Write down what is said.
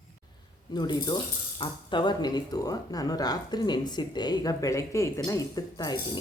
ನೋಡಿ, ಇದು 10 ಅವರ್ ನೆನೀತು. ನಾನು ರಾತ್ರಿ ನೆನೆಸಿದ್ದೆ, ಈಗ ಬೆಳಗ್ಗೆ ಇದನ್ನು ಇತ್ತುಕ್ತಾ ಇದ್ದೀನಿ.